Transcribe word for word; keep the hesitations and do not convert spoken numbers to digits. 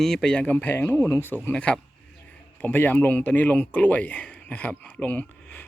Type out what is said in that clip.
นี้ไปยังกำแพงนู่นสูงๆนะครับ ผมพยายามลงตอนนี้ลงกล้วยนะครับ ลง